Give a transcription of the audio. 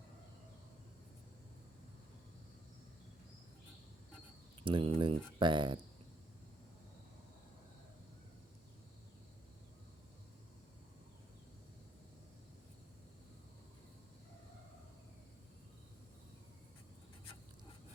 118